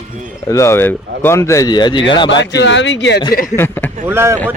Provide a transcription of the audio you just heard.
લો હવે કોણ થઈ હજી ઘણા બાકી છે. આવી ગયા છે. ઓલા.